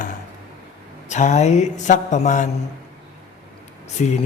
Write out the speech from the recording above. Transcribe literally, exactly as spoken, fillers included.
ใช้สักประมาณ สี่